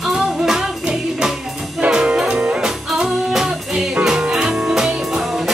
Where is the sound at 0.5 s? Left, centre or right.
Centre.